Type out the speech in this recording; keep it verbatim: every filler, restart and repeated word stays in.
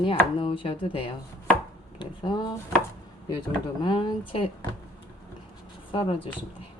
안 넣으셔도 돼요. 그래서 이 정도만 채 썰어 주시면 돼요.